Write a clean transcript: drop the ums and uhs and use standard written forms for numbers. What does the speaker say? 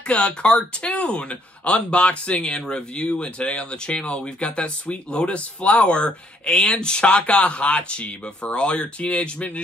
Cartoon unboxing and review. And today on the channel, we've got that sweet lotus flower and Chakahachi. But for all your Teenage Mutant